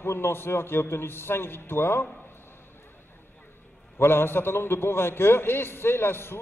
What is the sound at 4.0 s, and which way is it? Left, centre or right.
A man's voice, left.